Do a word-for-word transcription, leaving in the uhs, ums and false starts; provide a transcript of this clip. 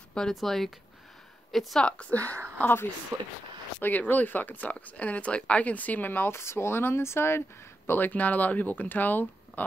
But it's like, it sucks, obviously. Like, it really fucking sucks. And then it's like, I can see my mouth swollen on this side, but like, not a lot of people can tell.